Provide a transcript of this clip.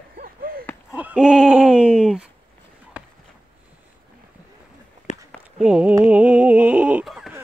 Of. Oo.